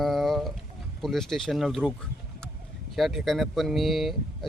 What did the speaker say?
Police station Naldurg ह्या ठिकाणात पण मी.